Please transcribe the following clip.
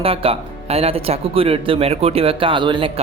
ഉണ്ടാക്കാം. അതിനകത്ത് ചക്കക്കുരു എടുത്ത് മെഴുക്കൂട്ടി വെക്കാം. അതുപോലെ തന്നെ.